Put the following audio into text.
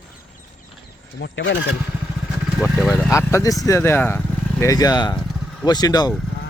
मोठ्या बैलांच्या. मोठ्या बैला आत्ता दिसते त्या ह्याच्या वशिंडाव.